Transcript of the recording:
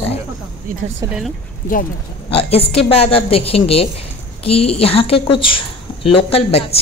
इधर से ले लो। और इसके बाद आप देखेंगे कि यहाँ के कुछ लोकल बच्चे।